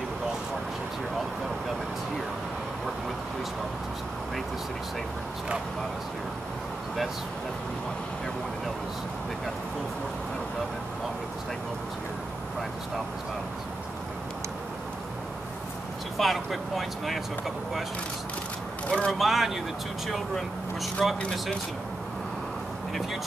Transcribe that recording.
With all the partnerships here, all the federal government is here working with the police department to make this city safer and to stop the violence here. So that's what we want everyone to know is they've got the full force of the federal government along with the state and locals here trying to stop this violence. Two final quick points and I answer a couple questions. I want to remind you that two children were struck in this incident. And if you